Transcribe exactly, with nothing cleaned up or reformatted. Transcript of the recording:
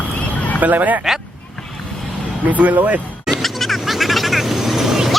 เป็นไรมาเนี่ย แอด มึงฟื้นแล้วเว้ย